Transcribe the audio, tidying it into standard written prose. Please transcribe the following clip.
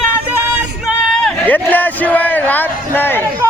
घेतल्याशिवाय राहत नाही.